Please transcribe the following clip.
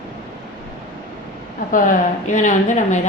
அப்போ இவனை வந்து நம்ம.